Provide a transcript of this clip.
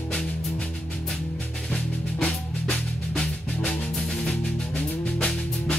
(no speech)